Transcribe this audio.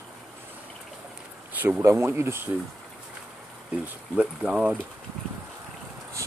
So what I want you to see is let God